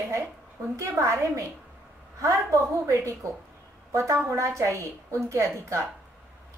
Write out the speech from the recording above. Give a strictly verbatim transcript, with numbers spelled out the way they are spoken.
है, उनके बारे में हर बहू बेटी को पता होना चाहिए उनके अधिकार।